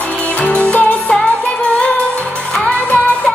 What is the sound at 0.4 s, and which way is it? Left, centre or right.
Music, left.